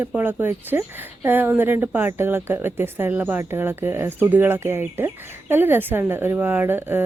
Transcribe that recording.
സ്റ്റെപ്പുകളൊക്കെ വെച്ച് ഒന്ന് രണ്ട് പാട്ടുകളൊക്കെ, വ്യത്യസ്തമായിട്ടുള്ള പാട്ടുകളൊക്കെ, സ്തുതികളൊക്കെ ആയിട്ട് നല്ല രസമുണ്ട്. ഒരുപാട്.